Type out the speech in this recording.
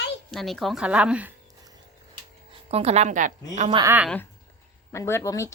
นั่นนี่ของคาลัม ของคาลัมกัเอามาอ้าง มันเบิดบ่มี